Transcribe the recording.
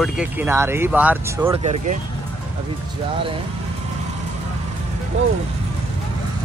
Road के किनारे ही बाहर छोड़ करके अभी जा रहे हैं। ओ।